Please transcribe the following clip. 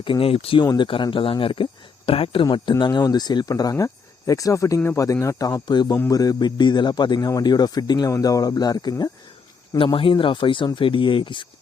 இருக்குங்க. எஃப்சியும் வந்து கரண்ட்டில் தாங்க இருக்குது. டிராக்டர் மட்டும்தாங்க வந்து சேல் பண்ணுறாங்க. எக்ஸ்ட்ரா ஃபிட்டிங்னு பார்த்தீங்கன்னா top, bumper, bed இதெல்லாம் பார்த்தீங்கன்னா வண்டியோட ஃபிட்டிங்கில் வந்து அவைலபிளாக இருக்குங்க. இந்த மஹேந்திரா 575 DI.